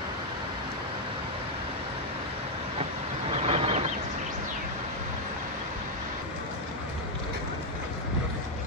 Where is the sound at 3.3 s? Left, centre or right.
Right.